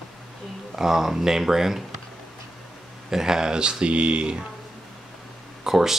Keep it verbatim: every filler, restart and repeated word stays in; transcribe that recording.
Um, name brand. It has the Corsair.